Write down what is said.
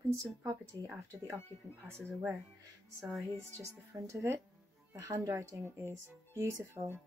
Happens to the property after the occupant passes away. So here's just the front of it. The handwriting is beautiful.